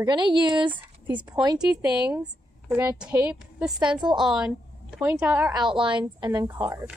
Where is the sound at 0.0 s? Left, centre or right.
Centre.